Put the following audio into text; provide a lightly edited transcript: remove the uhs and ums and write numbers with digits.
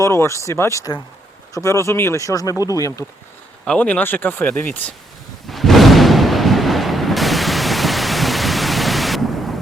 Дорожці, бачите? Щоб ви розуміли, що ж ми будуємо тут. А он і наше кафе, дивіться.